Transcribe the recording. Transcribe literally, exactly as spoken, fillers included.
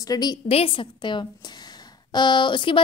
Study दे सकते हो। आ, उसके बाद।